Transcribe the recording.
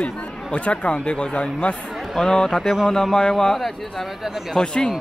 お茶館でございます。この建物の名前は古新。